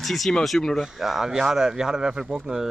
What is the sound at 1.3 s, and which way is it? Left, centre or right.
Speech, centre.